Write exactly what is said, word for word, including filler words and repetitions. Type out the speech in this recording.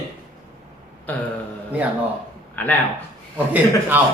เออ นี่อ่านออก อ่านแล้ว โอเคเอา